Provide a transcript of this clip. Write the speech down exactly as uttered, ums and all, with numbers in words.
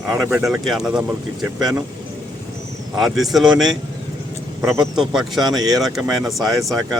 ఆడబిడ్డలకి, అన్నదమ్ములకి చెప్పాను. ఆ దిశలోనే ప్రభుత్వ పక్షాన ఏ రకమైన సహాయ సహకారం.